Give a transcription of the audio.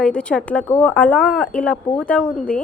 5 చెట్లకు అలా ఇలా పూత ఉంది.